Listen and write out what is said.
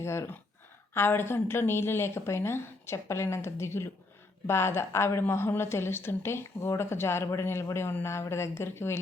గారు. ఆవిడ కంట్లో నీళ్ళు లేకపోయినా చెప్పలేనంత దిగులు, బాధ ఆవిడ మొహంలో తెలుస్తుంటే గోడకు జారబడి నిలబడి ఉన్న ఆవిడ దగ్గరికి వెళ్ళి.